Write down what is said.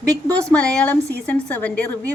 Big boss Malayalam season 7-ന്റെ review.